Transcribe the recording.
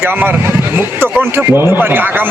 আমার মুক্ত কণ্ঠে বলতে পারি, আগাম।